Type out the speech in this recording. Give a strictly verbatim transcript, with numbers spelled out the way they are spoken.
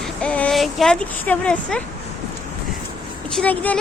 Ee, geldik işte burası. İçine gidelim.